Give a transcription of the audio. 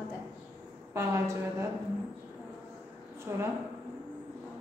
Bağlayıcı və də. Sonra?